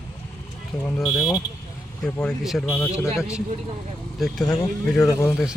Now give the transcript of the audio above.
তো বন্ধুরা দেখো, এরপরে কি সেট বাঁধাচ্ছে দেখাচ্ছি, দেখতে থাকো ভিডিওটা প্রথম থেকে।